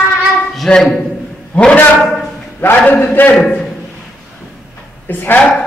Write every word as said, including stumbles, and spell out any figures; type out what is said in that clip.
جيد. هنا العدد الثالث إسحاق.